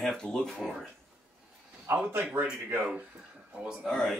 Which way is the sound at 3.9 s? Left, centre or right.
Centre.